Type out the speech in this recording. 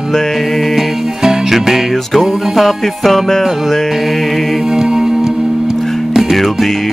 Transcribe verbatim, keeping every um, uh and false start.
L A. She'll be his golden poppy from L A. He'll be